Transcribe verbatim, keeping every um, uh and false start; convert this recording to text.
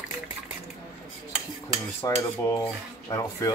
Just keep cleaning the side of the bowl. I don't feel